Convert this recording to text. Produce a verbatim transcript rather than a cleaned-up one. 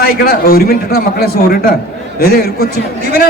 ആയിക്കട, ഒരു മിനിറ്റ് ട്ടാ മക്കളെ, സോറി ട്ടാ. ഏതേ ഒരു കൊച്ചു ഇവനാ.